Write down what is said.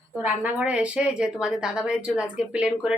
তো রান্নাঘরে এসে যে তোমাদের দাদাভাইয়ের জন্য আজকে প্লেন করে।